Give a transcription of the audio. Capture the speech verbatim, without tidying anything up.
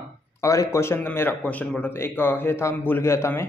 और एक क्वेश्चन, मेरा क्वेश्चन बोल रहा था, एक है था, भूल गया था मैं।